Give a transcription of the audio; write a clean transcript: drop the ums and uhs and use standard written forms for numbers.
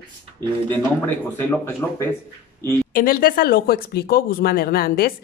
De nombre José López López. En el desalojo, explicó Guzmán Hernández,